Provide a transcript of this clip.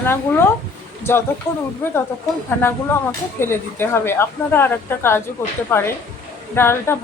ফেনাগুলো যতক্ষণ উঠবে ততক্ষণ ফেনাগুলো আমাকে ফেলে দিতে হবে। আপনারা আর একটা কাজও করতে পারেন, ডালটা।